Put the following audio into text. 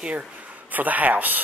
Here for the house.